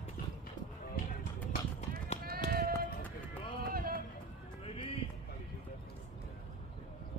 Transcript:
Ready?